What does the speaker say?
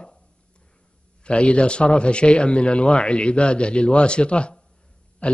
فإذا صرف شيئا من أنواع العبادة للواسطة.